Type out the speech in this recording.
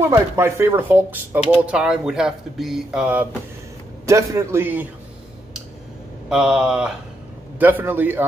One of my favorite Hulks of all time would have to be definitely.